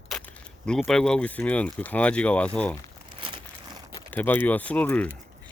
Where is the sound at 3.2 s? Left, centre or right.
Centre.